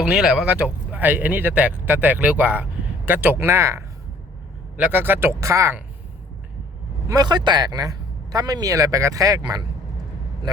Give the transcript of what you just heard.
รงนี้แหละว่ากระจกไอ้นี่จะแตกเร็วกว่า กระจกหน้า แล้วก็กระจกข้าง ไม่ค่อยแตกนะ ถ้าไม่มีอะไรไปกระแทกมัน